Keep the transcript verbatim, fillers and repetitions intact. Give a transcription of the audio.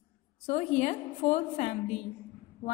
So here four family.